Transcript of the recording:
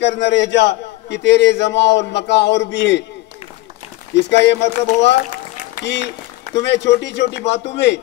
कर न रह जा कि तेरे ज़मा और मकां और भी हैं। इसका ये मतलब हुआ कि तुम्हें छोटी छोटी बातों में।